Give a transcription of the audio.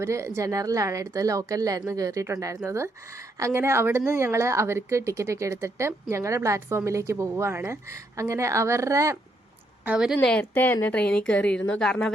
അവർ ജനറലാണ് എടുത്തത്, ലോക്കലിലായിരുന്നു കയറിയിട്ടുണ്ടായിരുന്നത്. അങ്ങനെ അവിടുന്ന് ഞങ്ങൾ അവർക്ക് ടിക്കറ്റൊക്കെ എടുത്തിട്ട് ഞങ്ങളുടെ പ്ലാറ്റ്ഫോമിലേക്ക് പോവുകയാണ്. അങ്ങനെ അവർ നേരത്തെ തന്നെ ട്രെയിനിൽ കയറിയിരുന്നു. കാരണം.